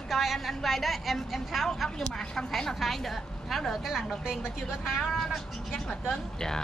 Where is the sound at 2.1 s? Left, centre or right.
Centre.